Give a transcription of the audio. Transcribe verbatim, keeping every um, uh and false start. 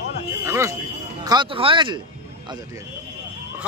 এখন আসলি? খাওয়া তো খাওয়া গেছে? আচ্ছা ঠিক আছে।